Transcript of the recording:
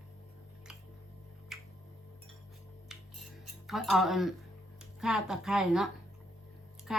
เขาเอาอัน ข่าตะไคร้เนาะ ข่